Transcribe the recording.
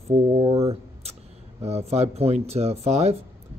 5.5.